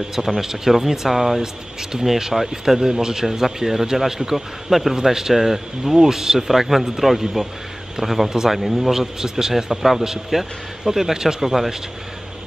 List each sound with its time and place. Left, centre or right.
0.4 s a man's voice: centre
8.9 s a man's voice: centre